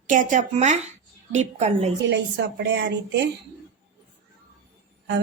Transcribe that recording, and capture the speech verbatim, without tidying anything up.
કેચઅપમાં deep કરી લઈશું લઈશું આપણે આ રીતે.